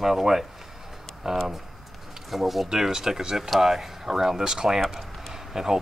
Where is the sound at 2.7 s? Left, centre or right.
Centre.